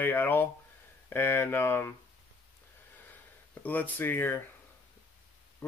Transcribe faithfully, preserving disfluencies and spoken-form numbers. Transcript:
At all. And um, let's see here.